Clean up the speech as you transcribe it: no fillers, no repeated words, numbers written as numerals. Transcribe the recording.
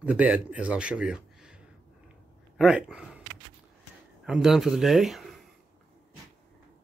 The bed, as I'll show you. All right, I'm done for the day.